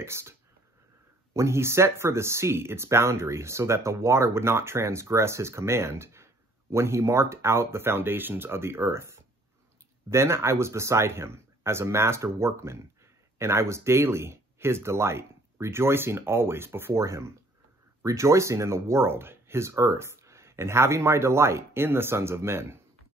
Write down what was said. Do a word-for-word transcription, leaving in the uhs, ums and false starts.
When he set for the sea its boundary, so that the water would not transgress his command, when he marked out the foundations of the earth. Then I was beside him as a master workman, and I was daily his delight, rejoicing always before him, rejoicing in the world, his earth, and having my delight in the sons of men.